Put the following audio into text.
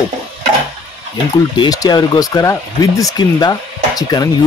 ಎಂಕುಲು ಟೇಸ್ಟಿ ಅವರಿಗೋಸ್ಕರ with skin the chicken.